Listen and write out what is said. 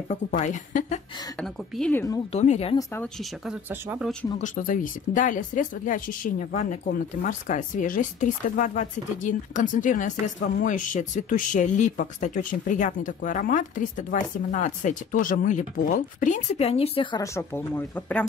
Покупай. Накупили, ну, в доме реально стало чище. Оказывается, от швабры очень много что зависит. Далее, средство для очищения ванной комнаты «Морская свежесть» 302,21. Концентрированное средство моющее, цветущая липа. Кстати, очень приятный такой аромат. 302,17. Тоже мыли пол. В принципе, они все хорошо пол моют. Вот прям.